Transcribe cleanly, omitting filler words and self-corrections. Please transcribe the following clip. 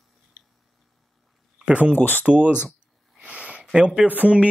Perfume gostoso. É um perfume